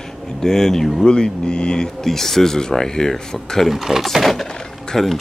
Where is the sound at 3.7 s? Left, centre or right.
Centre.